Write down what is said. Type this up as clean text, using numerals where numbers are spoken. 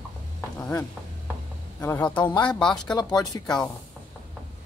Tá vendo? Ela já tá o mais baixo que ela pode ficar, ó.